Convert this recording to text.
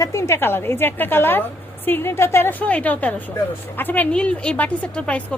তিনটা কালার, এই যে একটা কালার, সিগ্রিনটা 1300, এটাও 1300। 1300। আচ্ছা ভাই, নীল এই বাটি সেটটার প্রাইস কত?